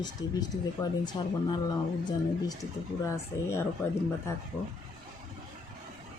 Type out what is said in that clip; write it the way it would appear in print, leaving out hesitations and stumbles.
বৃষ্টি যে কয়দিন ছাড়বো না আল্লাহ জানে, বৃষ্টি তো পুরো আছেই, আরও কয়দিন বা থাকবো।